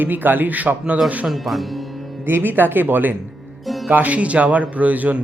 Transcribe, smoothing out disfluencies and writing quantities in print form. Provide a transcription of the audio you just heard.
দেবী কালীর স্বপ্নদর্শন পান। দেবী তাকে বলেন, কাশী যাওয়ার প্রয়োজন।